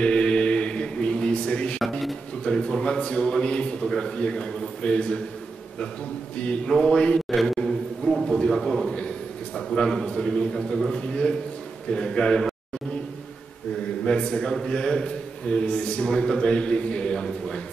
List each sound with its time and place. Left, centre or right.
0.0 s mantra: centre
2.4 s a man's voice: centre
6.4 s a man's voice: left
7.2 s a sound: centre
8.3 s a man's voice: centre
14.0 s a man's voice: centre